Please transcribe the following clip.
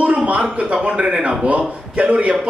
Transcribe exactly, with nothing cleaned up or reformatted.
Mark ತಗೊಂಡ್ರೇನೆ ನಾವು ಕೆಲವರು ಎಪ್ಪತ್ತು.